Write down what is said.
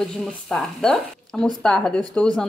De mostarda. A mostarda eu estou usando